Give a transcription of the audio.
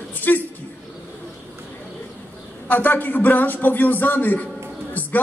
Wszystkich. A takich branż powiązanych z